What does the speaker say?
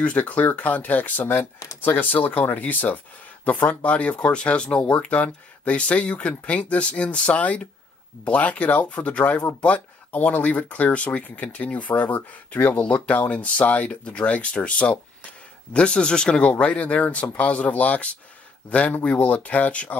Used a clear contact cement. It's like a silicone adhesive. The front body, of course, has no work done. They say you can paint this inside, black it out for the driver, but I want to leave it clear so we can continue forever to be able to look down inside the dragster. So this is just going to go right in there in some positive locks. Then we will attach